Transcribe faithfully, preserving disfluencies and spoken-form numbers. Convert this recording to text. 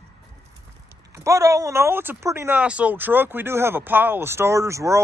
But all in all, it's a pretty nice old truck. We do have a pile of starters. We're